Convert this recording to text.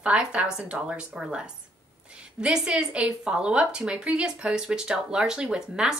$5,000 or less. This is a follow-up to my previous post, which dealt largely with mass